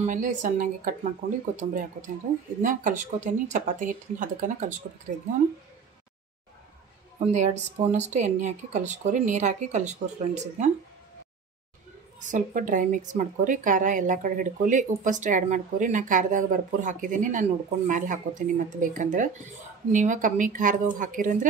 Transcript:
ಆಮೇಲೆ ಸಣ್ಣಗೆ ಕಟ್ ಮಾಡ್ಕೊಂಡು ಕೊತ್ತಂಬರಿ ಹಾಕೋತೀನಿ ರೀ. ಇದನ್ನ ಕಲಸ್ಕೋತೀನಿ. ಚಪಾತಿ ಹಿಟ್ಟಿನ ಹದಕನ ಕಲಸ್ಕೋಬೇಕ್ರಿ. ಇದನ್ನ ಒಂದು 2 ಸ್ಪೂನಷ್ಟು ಎಣ್ಣೆ ಹಾಕಿ ಕಲಸ್ಕೋರಿ, ನೀರು ಹಾಕಿ ಕಲಸ್ಕೋರಿ ಫ್ರೆಂಡ್ಸ್. ಇದನ್ನ ಸ್ವಲ್ಪ ಡ್ರೈ ಮಿಕ್ಸ್ ಮಾಡ್ಕೋರಿ. ಖಾರ ಎಲ್ಲ ಕಡೆ ಹಿಡ್ಕೊಲಿ. ಉಪ್ಪಷ್ಟು ಆ್ಯಡ್ ಮಾಡ್ಕೋರಿ. ನಾ ಖಾರದಾಗ ಭರ್ಪೂರ್ ಹಾಕಿದ್ದೀನಿ, ನಾನು ನೋಡ್ಕೊಂಡು ಮೇಲೆ ಹಾಕೋತೀನಿ. ಮತ್ತು ಬೇಕಂದ್ರೆ ನೀವು ಕಮ್ಮಿ ಖಾರದಾಗ ಹಾಕಿರಂದ್ರೆ.